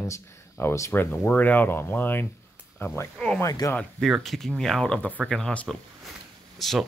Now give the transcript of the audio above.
I was spreading the word out online. I'm like, oh my God, they are kicking me out of the freaking hospital. So